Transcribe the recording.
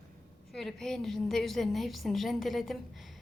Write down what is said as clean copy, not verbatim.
Şöyle peynirin de üzerine hepsini rendeledim.